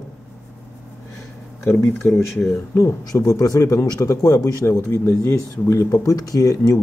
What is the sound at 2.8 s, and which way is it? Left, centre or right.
Speech, left.